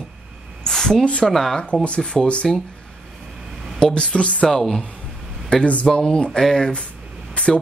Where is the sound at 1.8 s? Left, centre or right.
Left.